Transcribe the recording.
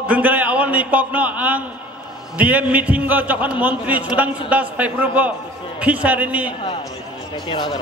Gangrai awalni kokno ang DM meeting go jokhon montri Sudhangshu Das phaiphuru bo fishery ni।